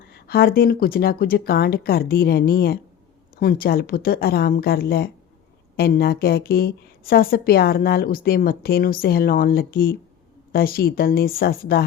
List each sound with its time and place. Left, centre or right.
0.1 s a woman's voice: left